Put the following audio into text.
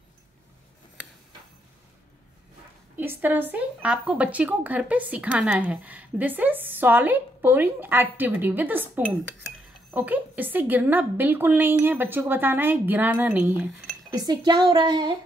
इस तरह से आपको बच्चे को घर पे सिखाना है। This is solid pouring activity with spoon. Okay, इससे गिरना बिल्कुल नहीं है, बच्चे को बताना है गिराना नहीं है। इससे क्या हो रहा है?